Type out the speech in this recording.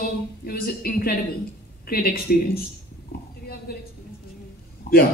It was incredible. Great experience. Did you have a good experience? Yeah.